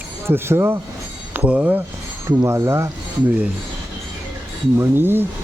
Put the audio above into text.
तसं फळ तुम्हाला मिळेल. मणी.